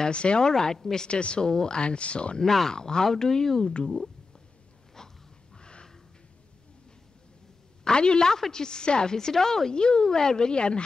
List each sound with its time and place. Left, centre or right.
0.1 s speech: left
0.4 s a woman's voice: centre
1.0 s speech: left
1.5 s a woman's voice: left
1.8 s speech: left
2.7 s a woman's voice: left
3.7 s a woman's voice: left
5.0 s wheeze: centre
5.6 s a sound: left
7.8 s a woman's voice: left